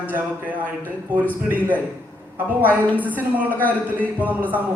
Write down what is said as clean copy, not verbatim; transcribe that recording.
കഞ്ചാവൊക്കെ ആയിട്ട് പോലീസ് പിടിയിലായി. അപ്പോൾ വയലൻസ് സിനിമകളുടെ കാര്യത്തിൽ ഇപ്പോൾ നമ്മൾ സമൂഹം.